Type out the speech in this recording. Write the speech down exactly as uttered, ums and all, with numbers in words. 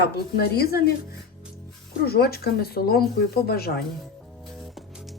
Яблук нарізаних кружочками, соломкою по бажанню.